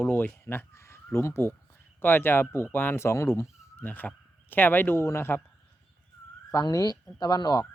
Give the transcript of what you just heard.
โรยนะหลุมปลูกก็จะปลูกประมาณ2หลุมนะครับ แค่ไว้ดูนะครับ ฝั่งนี้ตะวันออก